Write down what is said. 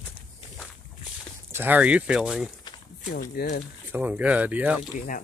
So how are you feeling? I'm feeling good. Feeling good, yep. I like being out.